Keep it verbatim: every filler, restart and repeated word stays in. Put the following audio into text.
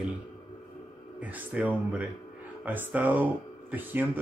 Este hombre ha estado tejiendo.